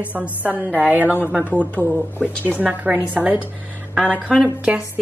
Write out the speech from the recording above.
This on Sunday, along with my pulled pork, which is macaroni salad. And I kind of guessed the